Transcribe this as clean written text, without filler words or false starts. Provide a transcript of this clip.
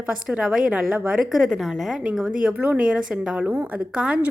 First ரவையை நல்லா வறுக்கிறதுனால நீங்கள் வந்து எவ்வளோ நேரம் சென்றாலும் அது காஞ்சு.